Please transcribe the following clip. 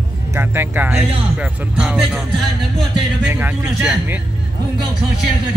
ການແຕ່ງກາຍແບບຊົນເຜົ່າເນາະ ໃນງານກິນຈຽງນີ້.